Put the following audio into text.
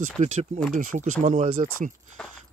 Display tippen und den Fokus manuell setzen.